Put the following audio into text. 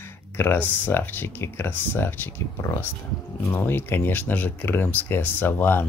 Красавчики, красавчики просто. Ну и, конечно же, крымская сова.